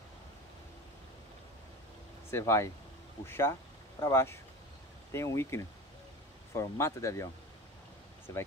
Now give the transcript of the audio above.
Você vai puxar para baixo, tem um ícone, formato de avião. Você vai